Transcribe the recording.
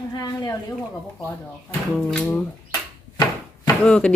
ห่างๆแล้วเลี้ยวเขาก็บ่ขอดอก อ๋อ เออก็